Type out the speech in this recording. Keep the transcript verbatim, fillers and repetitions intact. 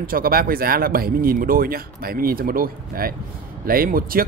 Cho các bác với giá là bảy mươi nghìn một đôi nhá, bảy mươi nghìn cho một đôi. Đấy. Lấy một chiếc.